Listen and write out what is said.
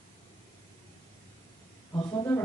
Off on the